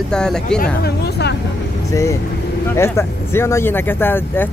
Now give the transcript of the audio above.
De la esquina. Sí. Esta, ¿sí o no, Gina? Que esta